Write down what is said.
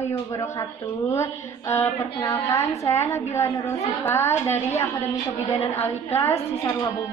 Wabarakatuh. Perkenalkan, saya Nabila Nurul Sipa dari Akademi Kebidanan Al-Ikhlas Cisarua Bogor.